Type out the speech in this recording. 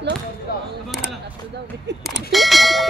No?